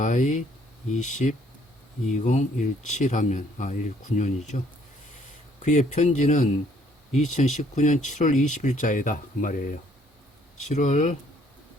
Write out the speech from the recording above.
20 2017 하면, 아, 19년이죠. 그의 편지는 2019년 7월 20일자이다. 그 말이에요. 7월.